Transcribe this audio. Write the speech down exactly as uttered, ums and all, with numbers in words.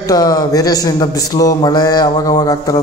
Variation ಇಂದ ಬಿಸಿಲು ಮಳೆ ಅವಾಗವಾಗ ಆಗ್ತಾ.